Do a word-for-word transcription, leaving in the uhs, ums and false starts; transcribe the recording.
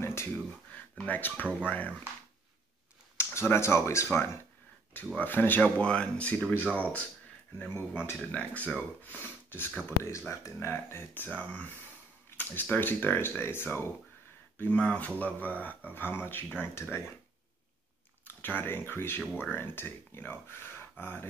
Into the next program. So that's always fun to uh, finish up one, see the results, and then move on to the next. So just a couple of days left in that. It's um, it's Thirsty Thursday, so be mindful of, uh, of how much you drink today. Try to increase your water intake. You know, uh,